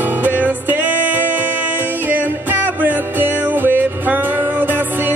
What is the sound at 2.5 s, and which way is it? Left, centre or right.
Music, right.